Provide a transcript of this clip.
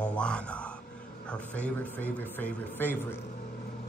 Moana, her favorite, favorite, favorite, favorite.